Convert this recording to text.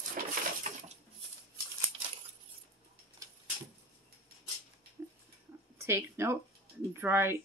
Take note, dry